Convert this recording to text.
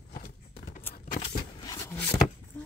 Hold.